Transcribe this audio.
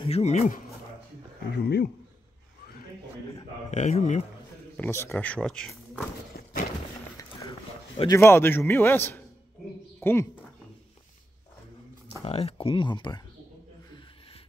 Jumil. É Jumil? É Jumil. Pelas caixotes. Ô, Divaldo, é Jumil essa? Cum? Ah, é cum, rapaz.